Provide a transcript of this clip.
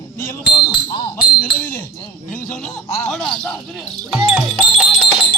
நீ எங்க போகணும்? மறு விரைவில் எங்க சொன்னா? போடா, அதான் அது.